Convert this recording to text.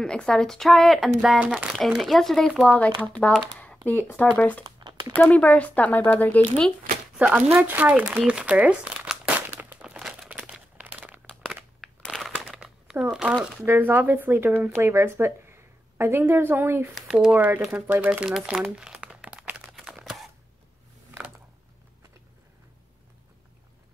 I'm excited to try it. And then in yesterday's vlog, I talked about the Starburst Gummi Burst that my brother gave me. So I'm gonna try these first. So there's obviously different flavors, but I think there's only 4 different flavors in this one.